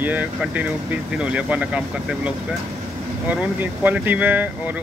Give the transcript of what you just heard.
ये कंटिन्यू 20 दिन हो लिया अपन काम करते ब्लॉग्स पे, और उनकी क्वालिटी में और।